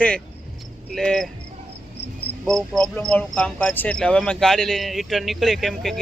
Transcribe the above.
એટલે બહુ પ્રોબ્લેમવાળું કામકાજ છે. એટલે હવે અમે ગાડી લઈને રિટર્ન નીકળીએ, કેમ કે.